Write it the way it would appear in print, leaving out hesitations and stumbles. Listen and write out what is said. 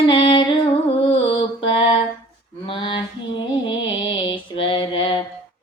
Rupa Maheshwara.